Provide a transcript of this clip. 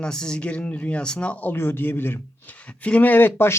Sizi gerilimli dünyasına alıyor diyebilirim. Filmi evet.